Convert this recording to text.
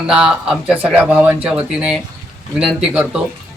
आमच्या सगळ्या भावांच्या वतीने विनंती करतो.